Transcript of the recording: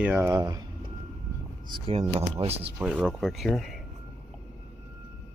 Scan the license plate real quick here.